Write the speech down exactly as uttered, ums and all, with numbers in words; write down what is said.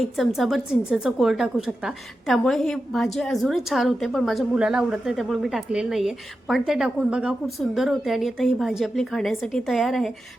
एक चमचाभर चिंचेचं कोळ टाकू शकता, त्यामुळे ही भाजी अजूनच छान होते. पण माझ्या मुलाला आवडत नाही, त्यामुळे मी टाकलेलं नाही आहे. पण ते टाकून बघा, खूप सुंदर होते. आणि आता ही भाजी आपली खाण्यासाठी तयार आहे.